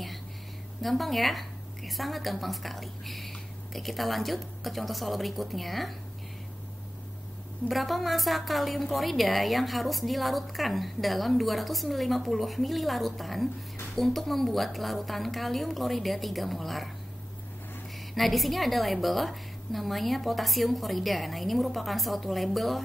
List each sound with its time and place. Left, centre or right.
0.8 s a woman's voice: centre
7.6 s a woman's voice: centre
18.1 s a woman's voice: centre